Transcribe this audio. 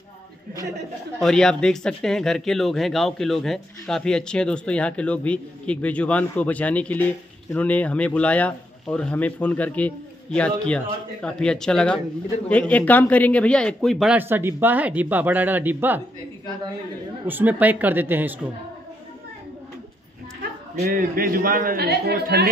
और ये आप देख सकते हैं घर के लोग हैं, गांव के लोग हैं, काफ़ी अच्छे हैं दोस्तों यहाँ के लोग भी, कि एक बेजुबान को बचाने के लिए इन्होंने हमें बुलाया और हमें फ़ोन करके याद किया, काफ़ी अच्छा लगा। एक काम करेंगे भैया, एक कोई बड़ा सा डिब्बा है, डिब्बा बड़ा बड़ा डिब्बा, उसमें पैक कर देते हैं इसको। बेजुबान को ठंडी।